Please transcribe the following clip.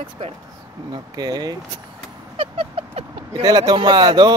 Expertos. Ok. Esta es la toma 2.